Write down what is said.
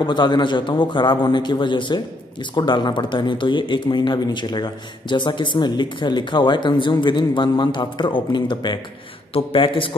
बता देना चाहता हूँ, वो ख़राब होने की वजह से इसको डालना पड़ता है, नहीं तो ये एक महीना भी नहीं चलेगा। जैसा कि इसमें लिखा हुआ है, consume within 1 month after opening the pack. तो पैक इसको